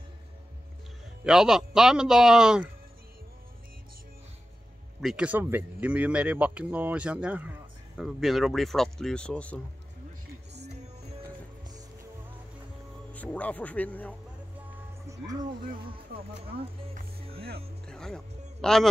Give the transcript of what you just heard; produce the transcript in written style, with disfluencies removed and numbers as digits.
Ja da. Nei, men da blir ikke så veldig mye mer i bakken nå, kjenner jeg. Det begynner å bli flatt lys òg, så. Sola forsvinner jo. Du holder jo faen meg bra. Ja. Ja. Nei, men.